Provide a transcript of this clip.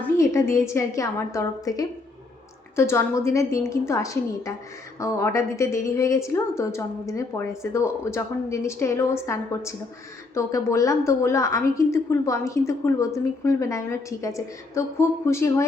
আমি এটা দিয়েছি আর কি আমার তরফ থেকে। তো জন্মদিনের দিন কিন্তু আসেনি এটা, অর্ডার দিতে দেরি হয়ে গেছিলো, তো জন্মদিনের পরে এসেছে। তো যখন জিনিসটা এলো ও স্নান করছিল, তো ওকে বললাম, তো বললো আমি কিন্তু খুলবো, আমি কিন্তু খুলবো, তুমি খুলবে না। আমি বললাম ঠিক আছে। তো খুব খুশি হয়ে।